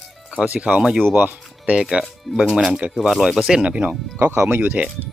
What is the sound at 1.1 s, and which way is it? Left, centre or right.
Speech, right.